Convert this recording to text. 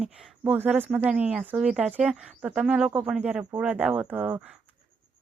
બહુ સરસ મજાની અહીંયા સુવિધા છે. તો તમે લોકો પણ જ્યારે ભોળાદ આવો તો.